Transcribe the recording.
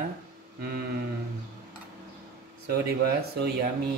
So, di ba? So yummy.